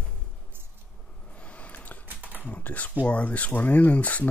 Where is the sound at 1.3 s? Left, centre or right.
Left.